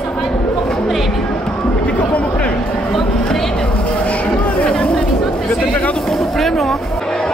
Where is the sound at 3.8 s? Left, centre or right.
Left.